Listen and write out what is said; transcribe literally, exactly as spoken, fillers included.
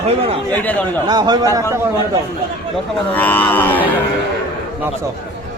হইবে না। এইটা দাও, দাও। না, হইবে না, একটা করবে না, দাও। দশ হাজার মাপ চাও।